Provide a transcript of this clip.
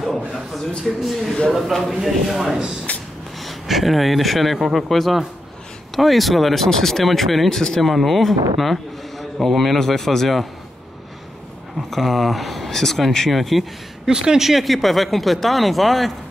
Então, dá pra fazer um esqueminha, dá pra abrir ainda mais. Deixa ele aí, qualquer coisa. Então é isso, galera. Esse é um sistema diferente, sistema novo, né? Logo menos vai fazer esses cantinhos aqui. E os cantinhos aqui, pai, vai completar? Não vai?